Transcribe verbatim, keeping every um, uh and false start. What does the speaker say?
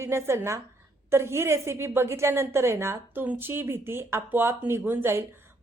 नसेल ना, तर ही रेसिपी बघितल्यानंतर आहे ना तुमची भीती आपोआप निघून जाईल.